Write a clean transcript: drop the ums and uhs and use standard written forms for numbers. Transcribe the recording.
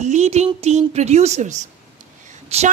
Leading teen producers.